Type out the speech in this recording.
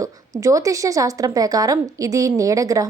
జ్యోతిష్య శాస్త్రం ప్రకారం ఇది నీడగ్రహం.